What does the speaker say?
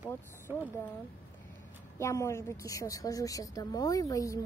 Вот сюда. Я, может быть, еще схожу сейчас домой, возьму.